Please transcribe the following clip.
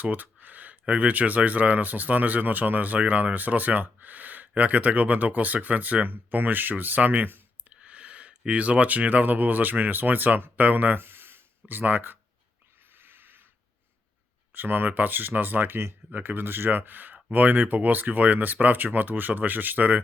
Wschód. Jak wiecie, za Izraelem są Stany Zjednoczone, za Iranem jest Rosja. Jakie tego będą konsekwencje, pomyślcie sami. I zobaczcie, niedawno było zaćmienie słońca, pełne znak. Czy mamy patrzeć na znaki, jakie będą się działy? Wojny i pogłoski wojenne. Sprawdźcie w Mateusza 24.